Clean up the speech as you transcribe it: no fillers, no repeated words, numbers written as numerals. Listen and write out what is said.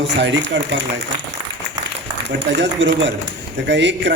सायडीक काडपाक लायता, बट ताज्याच बरोबर ताका एक.